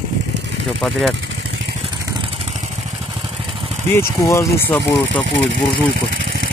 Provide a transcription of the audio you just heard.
Все подряд. Печку вожу с собой, вот такую вот буржуйку.